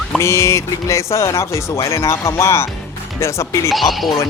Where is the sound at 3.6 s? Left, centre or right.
Centre.